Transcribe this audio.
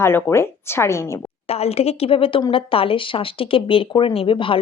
ভালো করে ছাড়িয়ে নেব। তাল থেকে কিভাবে তোমরা তালের শাঁসটিকে বের করে নেবে ভালো।